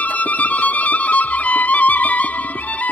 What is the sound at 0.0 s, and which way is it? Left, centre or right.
Music, left.